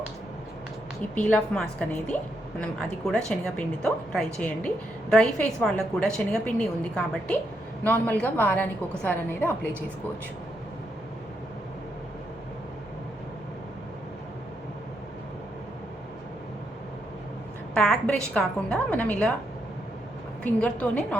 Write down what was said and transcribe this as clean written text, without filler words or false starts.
ఈ peel off mask అనేది మనం అది కూడా శనగపిండితో ట్రై చేయండి. డ్రై ఫేస్ వాళ్ళకు కూడా శనగపిండి ఉంది కాబట్టి నార్మల్గా వారానికి ఒకసారి అనేది అప్లై చేసుకోవచ్చు. ప్యాక్ బ్రష్ కాకుండా మనం ఇలా ఫింగర్తోనే.